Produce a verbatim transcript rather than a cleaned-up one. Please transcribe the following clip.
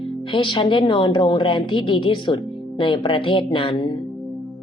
ให้ฉันได้นอนโรงแรมที่ดีที่สุดในประเทศนั้น